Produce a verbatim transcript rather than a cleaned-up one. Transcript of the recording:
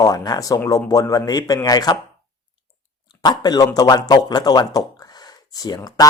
ก่อนนะฮะทรงลมบนวันนี้เป็นไงครับ พัดเป็นลมตะวันตกและตะวันตก เฉียงใต้